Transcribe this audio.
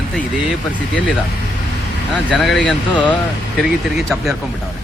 ಅಂತ ಇದೇ ಪರಿಸ್ಥಿತಿಯಲ್ಲಿದ್ದಾರೆ. ಜನಗಳಿಗಂತೂ ತಿರುಗಿ ತಿರುಗಿ ಚಪ್ಪಲಿ ಹರ್ಕೊಂಡ್ಬಿಟ್ಟವ್ರೆ.